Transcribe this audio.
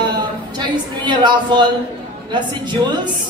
Chinese New Year raffle na si Jules.